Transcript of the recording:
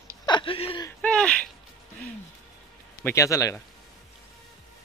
मैं कैसा लग रहा?